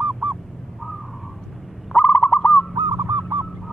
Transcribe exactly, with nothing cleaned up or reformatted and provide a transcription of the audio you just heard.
(no speech)